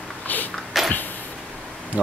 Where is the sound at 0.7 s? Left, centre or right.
Centre.